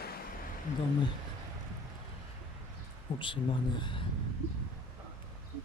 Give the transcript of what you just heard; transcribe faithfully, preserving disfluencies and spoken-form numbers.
Domy utrzymane.